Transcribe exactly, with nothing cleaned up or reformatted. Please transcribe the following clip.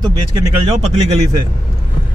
तो बेच के निकल जाओ पतली गली से।